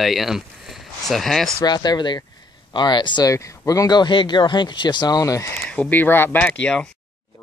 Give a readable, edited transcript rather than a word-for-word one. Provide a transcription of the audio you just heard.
So that's right over there. Alright, so we're going to go ahead and get our handkerchiefs on, and we'll be right back, y'all.